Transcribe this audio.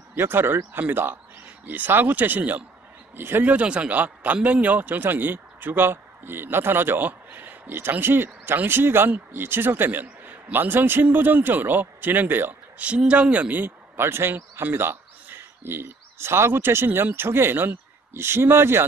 역할을 합니다. 이 사구체 신염, 이 혈뇨 증상과 단백뇨 증상이 주가 나타나죠. 장시간 지속되면 만성 신부전증으로 진행되어 신장염이 발생합니다. 이 사구체 신염 초기에는 심하지